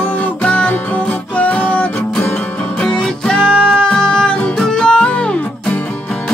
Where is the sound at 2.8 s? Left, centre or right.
Centre.